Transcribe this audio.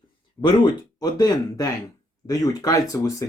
Беруть один день, дають кальциєву.